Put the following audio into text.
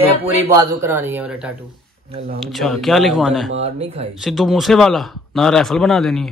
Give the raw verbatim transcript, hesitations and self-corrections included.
ये पूरी बाजू करानी है मेरा टैटू। अच्छा, क्या लिखवाना है? मार नहीं खाई। सिद्धू मूसे वाला ना, राइफल बना देनी है।